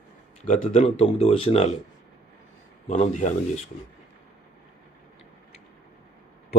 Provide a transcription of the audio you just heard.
గత దినం 9 వచనాలు మనం ధ్యానం చేసుకున్నాం.